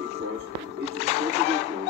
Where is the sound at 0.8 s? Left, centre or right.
Left.